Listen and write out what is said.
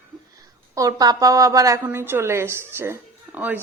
ওর পাপাও আবার এখনই চলে এসছে। ওই।